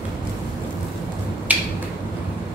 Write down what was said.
(no speech)